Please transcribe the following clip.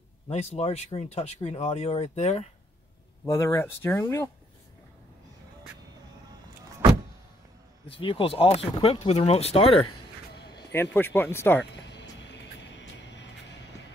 Nice large screen touchscreen audio right there. Leather wrapped steering wheel. This vehicle is also equipped with a remote starter and push button start.